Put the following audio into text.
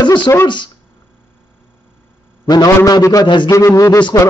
as a source? When Almighty God has given you this Quran.